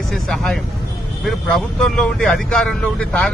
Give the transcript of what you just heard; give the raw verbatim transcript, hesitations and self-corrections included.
చేసే సహాయం. మీరు ప్రభుత్వంలో ఉండి, అధికారంలో ఉండి తాగ.